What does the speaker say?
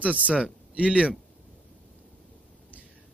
Или.